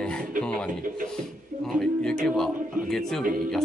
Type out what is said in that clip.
ほんまに。もうできれば月曜日。